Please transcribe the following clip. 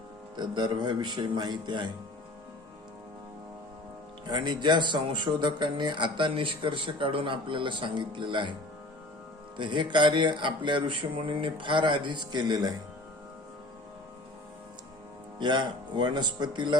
त्या दर्भाविषयी माहिती आहे. आणि ज्या संशोधकांनी आता निष्कर्ष काढून आपल्याला सांगितलेलं आहे, तर हे कार्य आपल्या ऋषीमुनींनी फार आधीच केलेलं आहे. या वनस्पतीला.